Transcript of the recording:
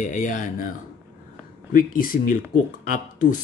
Ayan. Quick easy meal cook up to